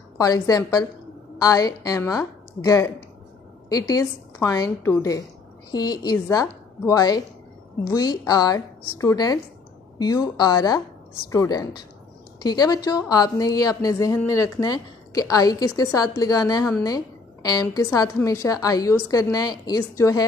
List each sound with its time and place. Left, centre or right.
0.2 s a woman's voice: centre